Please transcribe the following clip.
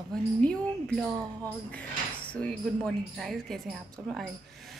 New blog. So good morning guys, कैसे हैं आप सब? आई।